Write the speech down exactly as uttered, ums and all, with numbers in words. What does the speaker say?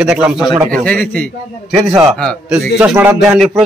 দেখলাম চশমাটা। ঠিক দিছ? হ্যাঁ। চশমাটা দেখানির।